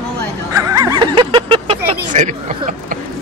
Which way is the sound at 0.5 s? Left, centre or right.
Centre.